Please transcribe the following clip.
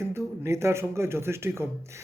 কিন্তু নেতার সংখ্যা যথেষ্টই কম।